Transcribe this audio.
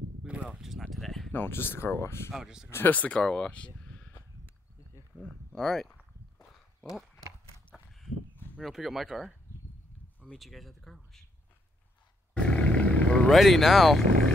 We will, just not today. No, just the car wash. Oh, just the car wash. Just the car wash. Yeah. Yeah. All right. Well, we're going to pick up my car. We'll meet you guys at the car wash. We're ready now.